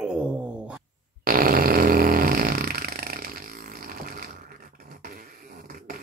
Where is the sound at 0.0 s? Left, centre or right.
Centre.